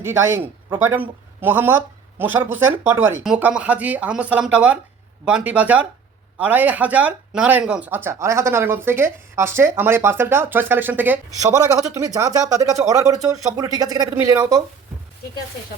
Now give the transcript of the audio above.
D dyeing, proprietor Mohammad Mosharraf Hossain Patwari, Mokam Haji Ahmad Salam tower, Banti Bazar, 2500 Narayanganj. আচ্ছা, 2500 নারায়ণগঞ্জ থেকে আসছে আমার এই পার্সেলটা চয়েস কালেকশন থেকে। সবার আগে হচ্ছে তুমি যা যা তাদের কাছে অর্ডার করেছো সবগুলো ঠিক আছে কিনা একটু মিলিয়ে নাও তো। ঠিক আছে সব।